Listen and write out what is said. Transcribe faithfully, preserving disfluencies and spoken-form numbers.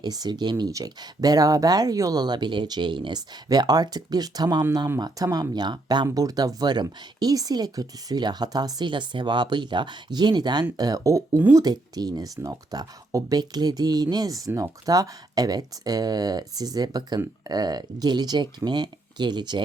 Esirgemeyecek. Beraber yol alabileceğiniz ve artık bir tamamlanma, tamam ya ben burada varım. İyisiyle kötüsüyle, hatasıyla sevabıyla yeniden e, o umut ettiğiniz nokta, o beklediğiniz nokta, evet e, size bakın e, gelecek mi? Gelecek.